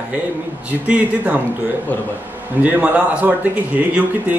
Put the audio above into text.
आहे, मी जिथे इथे थांबतोय. म्हणजे मला असं वाटतं की हे घेऊ की ते.